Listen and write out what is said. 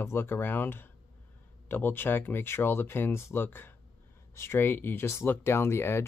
Look around, double check, make sure all the pins look straight. You just look down the edge.